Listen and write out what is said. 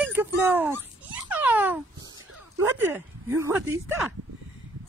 Flinke Flirt. Ja. Wat is dat?